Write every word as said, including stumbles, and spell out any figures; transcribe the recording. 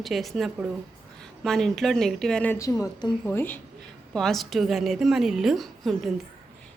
చేసినప్పుడు మన ఇంట్లో నెగిటివ్ ఎనర్జీ మొత్తం పోయి పాజిటివ్గా అనేది మన ఇల్లు ఉంటుంది.